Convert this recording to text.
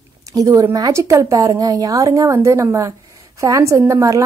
இது ஒரு மேஜிக்கல் பேருங்க. யாருங்க வந்து நம்ம ஃபேன்ஸ் இந்த மாதிரிலாம்.